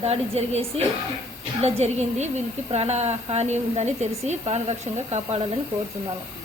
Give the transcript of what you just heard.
దాడి జరిగేసి ఇలా జరిగింది. వీళ్ళకి ప్రాణహాని ఉందని తెలిసి ప్రాణరక్షంగా కాపాడాలని కోరుతున్నాను.